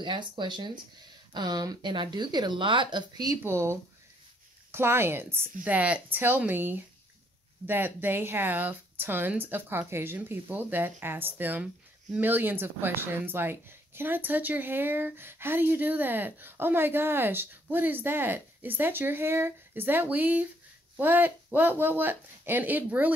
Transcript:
Ask questions. And I do get a lot of people, clients, that tell me that they have tons of Caucasian people that ask them millions of questions like, can I touch your hair? How do you do that? Oh my gosh, what is that? Is that your hair? Is that weave? What? And it really